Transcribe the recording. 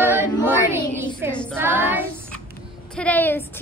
Good morning, Eastern Stars. Today is